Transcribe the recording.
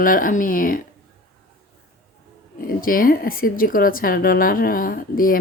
আমি যে ছিদ্রি করা ছাড়া ডলার দিয়ে।